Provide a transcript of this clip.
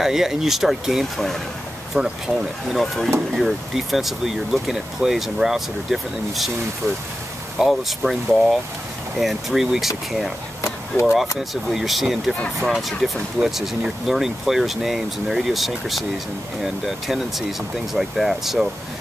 Yeah, and you start game planning for an opponent. You know, for your defensively, you're looking at plays and routes that are different than you've seen for all the spring ball and 3 weeks of camp. Or offensively, you're seeing different fronts or different blitzes, and you're learning players' names and their idiosyncrasies and tendencies and things like that. So